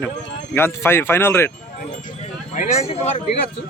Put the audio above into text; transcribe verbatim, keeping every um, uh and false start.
ఇంకా ఫై final rate? Final అంటే మరి దిగచ్చు.